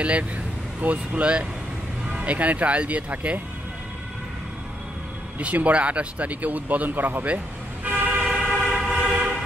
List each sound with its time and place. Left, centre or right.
0.0 s speech: right
5.4 s speech: right
7.8 s vehicle: right
8.5 s train: centre
8.9 s train: right